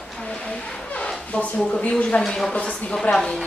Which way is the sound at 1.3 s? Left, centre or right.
Left.